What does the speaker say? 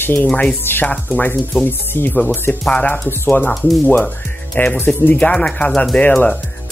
Mais chato, mais intromissivo, é você parar a pessoa na rua, é você ligar na casa dela.